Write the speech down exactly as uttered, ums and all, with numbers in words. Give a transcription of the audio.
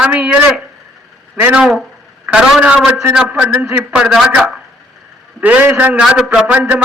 హామీ ఇయ్యలే. నేను కరోనా వచ్చినప్పటి నుంచి ఇప్పటిదాకా దేశం కాదు ప్రపంచం.